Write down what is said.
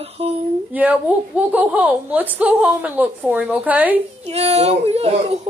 Home. Yeah, we'll go home. Let's go home and look for him, okay? Yeah, we gotta go home.